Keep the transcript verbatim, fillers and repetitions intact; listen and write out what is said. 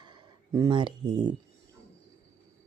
మరి.